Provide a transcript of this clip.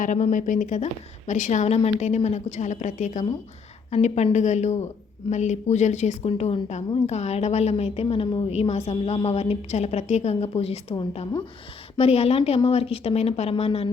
ప్రారంభమైపోయింది కదా. మరి శ్రావణం అంటేనే మనకు చాలా ప్రత్యేకము. అన్ని పండుగలు మళ్ళీ పూజలు చేసుకుంటూ ఉంటాము. ఇంకా ఆడవాళ్ళమైతే మనము ఈ మాసంలో అమ్మవారిని చాలా ప్రత్యేకంగా పూజిస్తూ ఉంటాము. మరి అలాంటి అమ్మవారికి ఇష్టమైన పరమాన్నాన్ని.